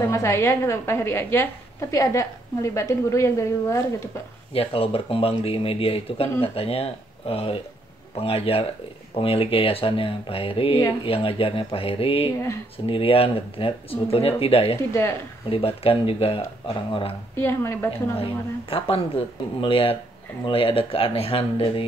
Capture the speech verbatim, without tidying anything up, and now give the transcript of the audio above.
Sama saya, nggak sama Pak Heri aja, tapi ada ngelibatin guru yang dari luar gitu, Pak. Ya kalau berkembang di media itu kan mm. katanya eh, pengajar pemilik yayasannya Pak Heri, iya. Yang ngajarnya Pak Heri iya. sendirian, katanya. Sebetulnya Enggak, tidak ya? Tidak. Melibatkan juga orang-orang. Iya, melibatkan orang-orang. Kapan tuh melihat mulai ada keanehan dari